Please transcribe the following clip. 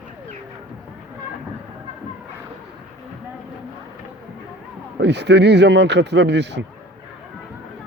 İstediğin zaman katılabilirsin.